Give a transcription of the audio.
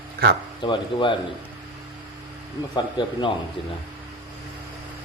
ครับ แต่ว่านี่คือว่านี่มาฝันเกี่ยวพี่น้องจริงนะ